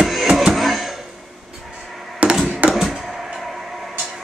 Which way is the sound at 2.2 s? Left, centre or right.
Right.